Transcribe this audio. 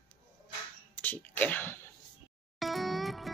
ठीक है।